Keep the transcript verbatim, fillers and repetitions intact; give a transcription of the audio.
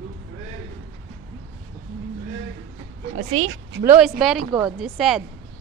Oh, see? Blue is very good, you said.